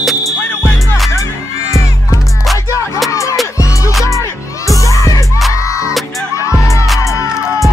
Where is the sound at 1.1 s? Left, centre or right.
Left.